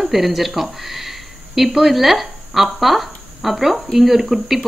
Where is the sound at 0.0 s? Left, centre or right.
Centre.